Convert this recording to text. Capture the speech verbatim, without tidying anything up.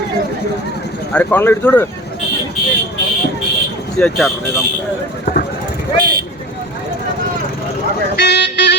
అరే కొండలు ఇటు చూడు. వచ్చారు నిజాం.